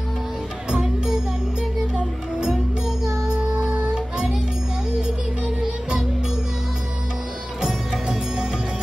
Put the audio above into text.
అండదండగా తమ్ముడుండగా అడవి తల్లికి కనుల పండుగ.